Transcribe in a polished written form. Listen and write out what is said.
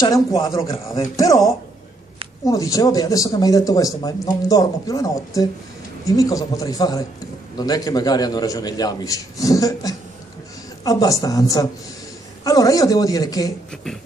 Un quadro grave, però uno dice, vabbè, adesso che mi hai detto questo, ma non dormo più la notte, dimmi cosa potrei fare. Non è che magari hanno ragione gli Amish. Abbastanza. Allora io devo dire che